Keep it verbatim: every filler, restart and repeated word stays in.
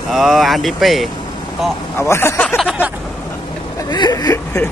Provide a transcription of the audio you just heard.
Oh, Andi P. Kok apa?